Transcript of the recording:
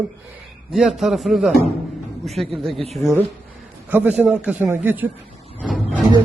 Diğer tarafını da bu şekilde geçiriyorum. Kafesin arkasına geçip.